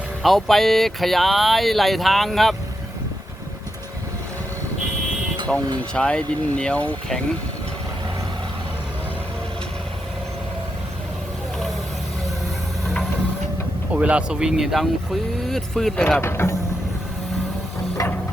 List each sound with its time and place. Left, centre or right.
0.2 s speech: centre
5.5 s speech: centre
13.9 s speech: centre
16.0 s speech: centre
16.2 s speech: left